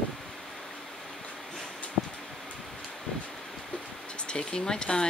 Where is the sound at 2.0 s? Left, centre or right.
Centre.